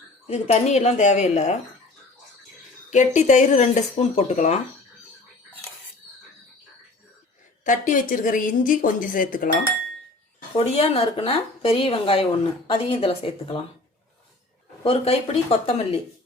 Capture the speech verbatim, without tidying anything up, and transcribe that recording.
இதுக்கு தண்ணியெல்லாம் தேவையில்லை. கெட்டி தயிர் ரெண்டு ஸ்பூன் போட்டுக்கலாம். தட்டி வச்சிருக்கிற இஞ்சி கொஞ்சம் சேர்த்துக்கலாம். பொடியாக நறுக்குன பெரிய வெங்காயம் ஒன்று, அதையும் இதில் சேர்த்துக்கலாம். ஒரு கைப்பிடி கொத்தமல்லி.